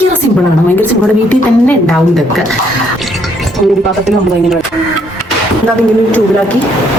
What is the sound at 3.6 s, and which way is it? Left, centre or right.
Speech, centre.